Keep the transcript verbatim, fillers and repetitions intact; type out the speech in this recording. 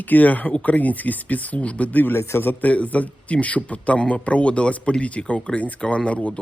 Тільки українські спецслужби дивляться за те, за тим, щоб там проводилась політика українського народу.